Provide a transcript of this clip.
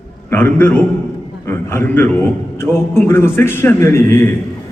나름대로 조금 그래도 섹시한 면이.